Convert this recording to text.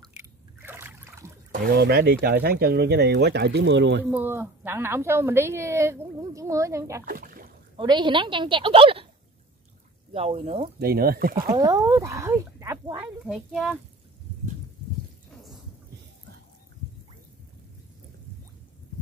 Thì hôm nãy đi trời sáng chân luôn, cái này quá trời chứ mưa luôn rồi. Mưa, lần nào sao mình đi cũng chỉ mưa chứ trời. Rồi đi thì nắng chang chang. Ôi trời. Rồi nữa. Đi nữa. Trời ơi trời, đạp quá thiệt chứ.